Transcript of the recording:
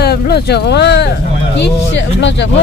Lo cho quá, lo cho.